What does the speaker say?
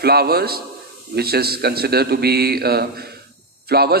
Flowers, which is considered to be flowers.